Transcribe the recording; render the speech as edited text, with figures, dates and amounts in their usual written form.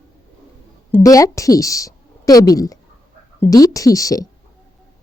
Der Tisch, table, die Tische.